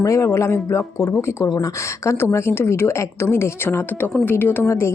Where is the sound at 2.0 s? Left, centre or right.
Left.